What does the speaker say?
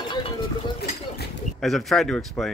As I've tried to explain,